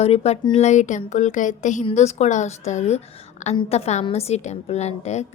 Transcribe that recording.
గౌరీపట్నంలో ఈ టెంపుల్కి అయితే హిందూస్ కూడా వస్తారు. అంత ఫేమస్ ఈ టెంపుల్ అంటే.